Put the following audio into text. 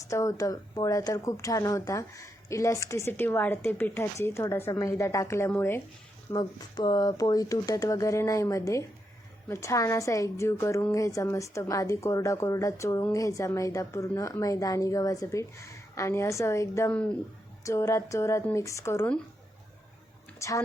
होतं. पोळ्या तर खूप छान होता. इलॅस्टिसिटी वाढते पिठाची थोडासा मैदा टाकल्यामुळे, मग पोळी तुटत वगैरे नाही मध्ये. मग छान असा एकजीव करून घ्यायचा मस्त. आधी कोरडा कोरडा चोळून घ्यायचा मैदा, पूर्ण मैदा आणि गव्हाचं पीठ, आणि असं एकदम जोरात जोरात मिक्स करून छान.